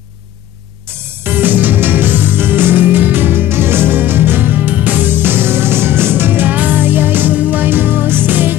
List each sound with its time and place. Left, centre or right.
1.2 s music: right